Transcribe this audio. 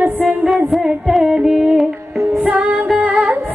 संग झटली सांगा.